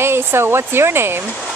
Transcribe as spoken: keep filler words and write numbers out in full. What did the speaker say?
Hey, so what's your name?